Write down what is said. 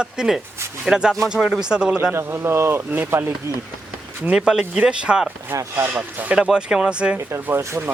তিনে এটা জাতমান সবাই একটু বিস্তারিত বলে দেন। এটা হলো নেপালি গির। নেপালি গিরে সার। হ্যাঁ, ষাঁড় বাচ্চা। এটা বয়স কেমন আছে? এটার বয়স।